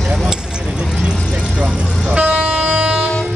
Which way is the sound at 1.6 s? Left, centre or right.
Right.